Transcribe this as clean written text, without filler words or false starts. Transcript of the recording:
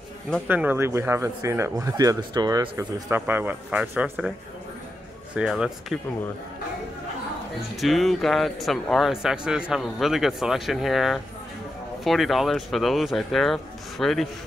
Nothing really we haven't seen at one of the other stores because we stopped by, what, 5 stores today? So yeah, let's keep it moving. Do got some RSXs, have a really good selection here. $40 for those right there. Pretty